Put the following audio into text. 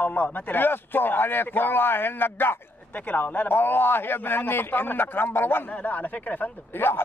الله، ما تقلقش. يستر عليك والله انك قاعد. اتكل على الله. لا لا، والله يا ابن النيل انك number 1. لا لا، على فكرة يا فندم. يا.